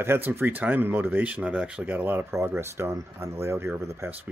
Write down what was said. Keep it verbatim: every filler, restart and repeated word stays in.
I've had some free time and motivation. I've actually got a lot of progress done on the layout here over the past week.